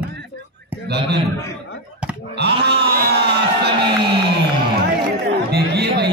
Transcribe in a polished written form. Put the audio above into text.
गगन, देखिए भाई।